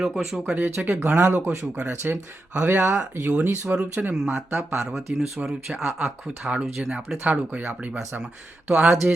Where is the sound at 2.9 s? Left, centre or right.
Right.